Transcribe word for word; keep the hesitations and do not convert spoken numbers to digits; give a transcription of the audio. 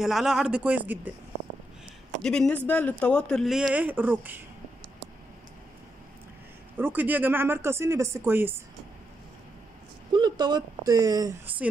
عليها عرض كويس جدا. دي بالنسبة للطواطر اللي هي إيه الروكي. روكي دي يا جماعة ماركة صيني بس كويسة، كل الطوات صيني.